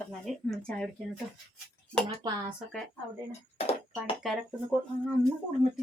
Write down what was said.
പറഞ്ഞാൽ നമ്മൾ ചായ കുടിക്കാൻ കേട്ടോ. നമ്മളെ ക്ലാസ്സൊക്കെ അവിടെയാണ്. പണിക്കാരൊക്കെ ഒന്ന് അന്ന് കൊടുന്നിട്ട്.